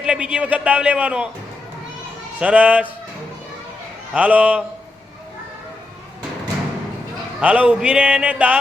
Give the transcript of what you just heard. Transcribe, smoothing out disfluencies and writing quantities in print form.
એટલે બીજી વખત દાવ લેવાનો. સરસ. હાલો હાલો, ઊભી રહે એને દાવ.